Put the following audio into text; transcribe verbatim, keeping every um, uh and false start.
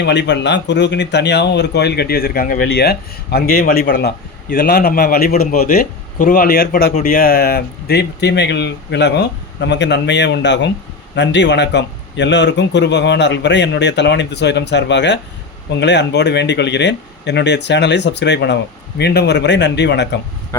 வழிபடலாம். குருவுக்குன்னு தனியாகவும் ஒரு கோயில் கட்டி வச்சுருக்காங்க வெளியே, அங்கேயும் வழிபடலாம். இதெல்லாம் நம்ம வழிபடும்போது குருவால் ஏற்படக்கூடிய தீ தீமைகள் விலகும், நமக்கு நன்மையே உண்டாகும். நன்றி, வணக்கம். எல்லோருக்கும் குரு பகவான் அருள் பெற என்னுடைய தலவாணி சோதிடம் சார்பாக உங்களை அன்போடு வேண்டிக் கொள்கிறேன். என்னுடைய சேனலை சப்ஸ்கிரைப் பண்ணவும். மீண்டும் ஒரு முறை நன்றி, வணக்கம்.